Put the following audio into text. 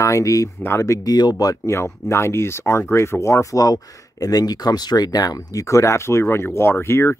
90, not a big deal, but you know, 90s aren't great for water flow. And then you come straight down. You could absolutely run your water here.